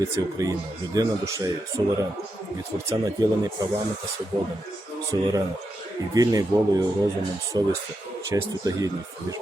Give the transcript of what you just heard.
Україна, людина душею, суверен, від Творця наділений правами та свободами, сувереном, і вільний волею, розумом, совістю, честю та гідністю.